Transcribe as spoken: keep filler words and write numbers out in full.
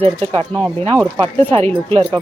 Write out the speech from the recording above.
எடுத்து கட்டணும் அப்படின்னா ஒரு பட்டு சாரி லுக்கில் இருக்க.